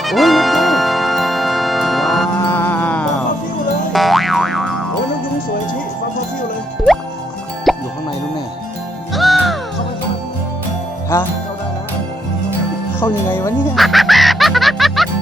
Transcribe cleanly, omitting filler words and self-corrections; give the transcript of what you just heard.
โอ้ยนกยูงว้าว โอ้ยนกยูงสวยชิฟ้าพอฟิวเลย อยู่ข้างในนู่นแน่ฮะ เข้ายังไงวะเนี่ย